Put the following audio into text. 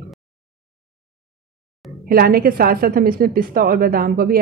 हिलाने के साथ साथ हम इसमें पिस्ता और बादाम को भी।